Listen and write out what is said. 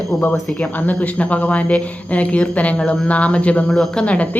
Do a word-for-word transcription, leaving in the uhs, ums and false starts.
ഉപവസിക്കാം. അന്ന് കൃഷ്ണ ഭഗവാന്റെ കീർത്തനങ്ങളും നാമജപങ്ങളും ഒക്കെ നടത്തി.